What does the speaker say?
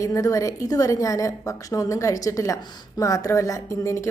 ഇതുവരെ ഞാൻ ഭക്ഷണമൊന്നും കഴിച്ചിട്ടില്ല. മാത്രമല്ല ഇന്നെനിക്ക്